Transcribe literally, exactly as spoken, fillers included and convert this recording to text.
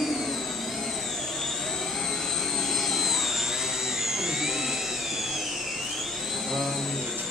Um.